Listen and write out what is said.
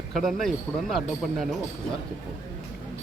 ఎక్కడన్నా ఎప్పుడన్నా అడ్డపడినానో ఒక్కసారి చెప్పు.